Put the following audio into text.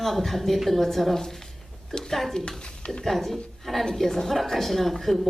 하고 담대했던 것처럼 끝까지 끝까지 하나님께서 허락하시는 그.